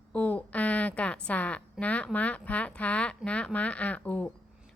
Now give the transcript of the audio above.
อุอากะสะนะมะพะทะนะมะอะอุ